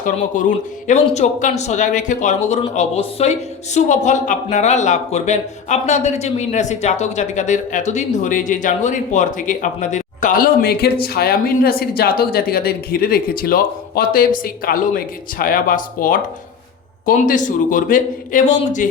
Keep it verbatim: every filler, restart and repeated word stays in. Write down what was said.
কর্ম করুন এবং চোখ কান সজাগ রেখে কর্ম করুন, অবশ্যই শুভ ফল আপনারা লাভ করবেন। আপনাদের যে মীন রাশির জাতক জাতিকাদের এতদিন ধরে যে জানুয়ারির পর থেকে আপনাদের কালো মেঘের ছায়া মীন রাশির জাতক জাতিকাদের ঘিরে রেখেছিল, অতএব সেই কালো মেঘের ছায়া বা স্পট কমতে শুরু করবে এবং যে।